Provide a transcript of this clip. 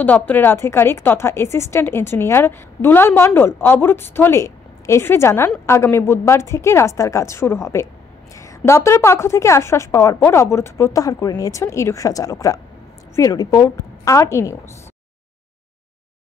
দপ্তরের আধিকারিক তথা অ্যাসিস্ট্যান্ট ইঞ্জিনিয়ার দুলাল মণ্ডল অবরোধস্থলে এসে জানান, আগামী বুধবার থেকে রাস্তার কাজ শুরু হবে। দপ্তরের পক্ষ থেকে আশ্বাস পাওয়ার পর অবরোধ প্রত্যাহার করে নিয়েছেন ই-রিকশা চালকরা। Bureau report, RE news.